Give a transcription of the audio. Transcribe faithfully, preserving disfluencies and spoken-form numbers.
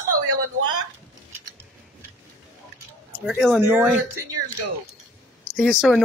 Hello, Illinois. Or Illinois. There ten years ago. He is so annoying.